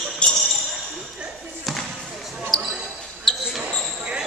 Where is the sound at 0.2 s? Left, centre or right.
Left.